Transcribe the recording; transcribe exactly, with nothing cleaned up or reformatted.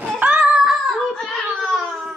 Ah!